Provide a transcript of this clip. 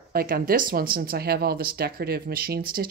Like on this one, since I have all this decorative machine stitch